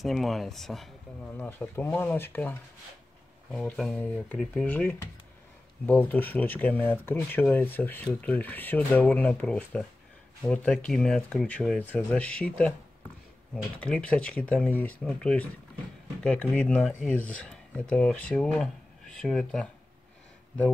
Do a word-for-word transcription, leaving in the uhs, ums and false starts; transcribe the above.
Снимается. Вот она, наша туманочка. Вот они, ее крепежи. Болтушочками откручивается все. То есть все довольно просто. Вот такими откручивается защита. Вот клипсочки там есть. Ну, то есть, как видно из этого всего, все это довольно.